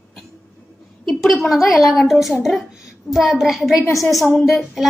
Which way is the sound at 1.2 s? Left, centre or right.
Centre.